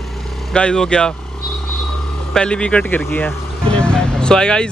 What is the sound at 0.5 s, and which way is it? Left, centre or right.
Speech, centre.